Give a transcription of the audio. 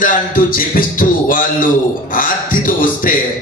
అంటూ జపిస్తూ వాళ్ళు ఆర్తితో వస్తే.